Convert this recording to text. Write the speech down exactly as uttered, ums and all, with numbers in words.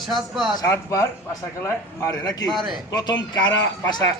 সাতবার। সাতবার পাশা খেলায় মারে নাকি? মারে। প্রথম কারা পাশা?